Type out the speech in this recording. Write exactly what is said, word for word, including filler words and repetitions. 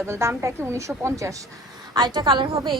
দামটা কি উনিশশো পঞ্চাশ। আর একটা কালার হবে।